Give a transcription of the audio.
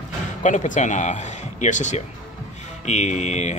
Kuando persona ehersisio, i